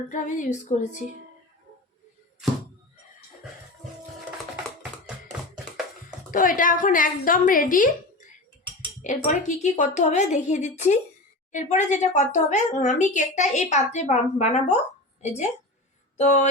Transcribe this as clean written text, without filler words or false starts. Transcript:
আমি ইউজ করেছি। তো এটা এখন একদম রেডি। এরপরে কি কি করতে হবে দেখিয়ে দিচ্ছি। এরপরে যেটা করতে হবে, আমি কেকটা এই পাত্রে বানাবো। এই যে, তো।